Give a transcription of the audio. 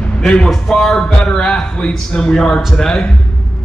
They were far better athletes than we are today.